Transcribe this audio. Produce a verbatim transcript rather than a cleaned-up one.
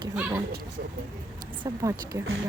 Гулять. Собачки гуляють.